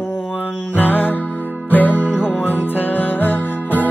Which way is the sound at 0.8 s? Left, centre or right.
Left.